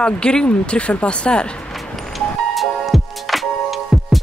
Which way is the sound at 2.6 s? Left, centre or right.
Centre.